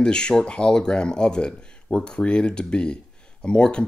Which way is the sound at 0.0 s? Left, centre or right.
Centre.